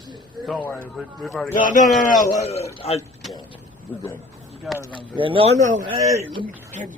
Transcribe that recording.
Don't worry, we've already got No. We're good. We got it on video. Yeah, no. Hey, let me.